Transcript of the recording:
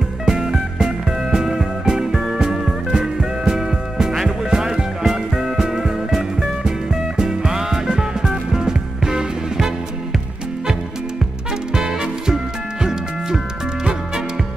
I wish I stopped. Ah, yeah.